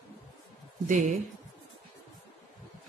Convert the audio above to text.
They.